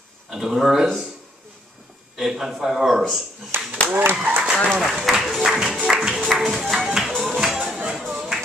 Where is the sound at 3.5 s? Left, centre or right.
Right.